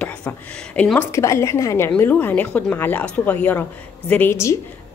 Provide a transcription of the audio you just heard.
تحفة. الماسك بقى اللي إحنا هنعمله، هناخد معلقه صغيرة زبادي.